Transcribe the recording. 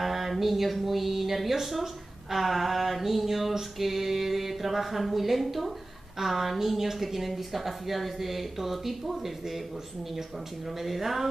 Niños muy nerviosos, a niños que trabajan muy lento, a niños que tienen discapacidades de todo tipo, desde, pues, niños con síndrome de Down.